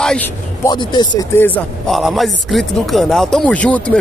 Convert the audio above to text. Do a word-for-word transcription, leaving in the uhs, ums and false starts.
Pode ter certeza. Olha lá, mais inscrito do canal. Tamo junto, meu.